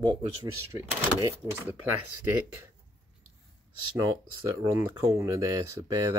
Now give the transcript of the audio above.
What was restricting it was the plastic snots that were on the corner there, so bear